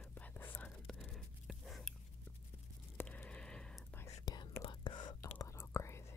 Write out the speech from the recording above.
By the sun. My skin looks a little crazy.